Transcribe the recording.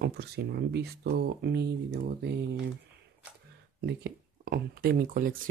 O por si no han visto mi video de ¿de qué? Oh, de mi colección.